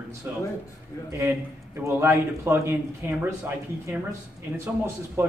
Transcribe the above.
Itself. Great, yes. And it will allow you to plug in cameras, IP cameras, and it's almost as plug